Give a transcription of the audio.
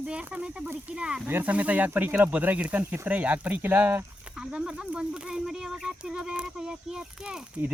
ಬೇರ್ ಸಮೇತ ಬರಿಕಿಲ್ಲ. ಬೇರ್ ಸಮೇತ ಯಾಕೆ ಪರಿಕಿಲ್ಲ? ಬದ್ರಾಗ ಹಿಡ್ಕೊಂಡ್ ಕಿತ್ರೆ ಯಾಕೆ ಪರಿಕಿಲ್ಲ? ಅರ್ಧಂಬರ್ಧಂ ಬಂದ್ಬಿಟ್ರೆ ಏನ್ ಮಾಡಿ ಅವಾಗ? ತಿರ್ಗಾ ಬೇರೆ ಕೈ ಹಾಕಿ ಅದಕ್ಕೆ.